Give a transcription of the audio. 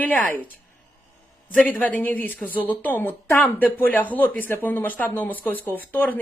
Стріляють за відведення військ в Золотому, там, де полягло після повномасштабного московського вторгнення.